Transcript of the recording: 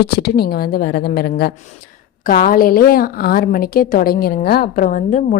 குளிச்சுட்டு நீங்கள் வந்து விரதம் இருங்க. காலையிலே 6 மணிக்கே தொடங்கிருங்க. அப்புறம் வந்து.